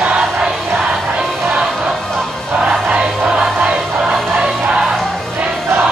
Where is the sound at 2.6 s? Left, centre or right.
Right.